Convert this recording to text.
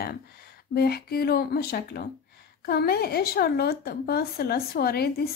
بيحكي له مشاكله. Camille et Charlotte passent la soirée.